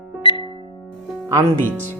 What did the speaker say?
আম বীজ।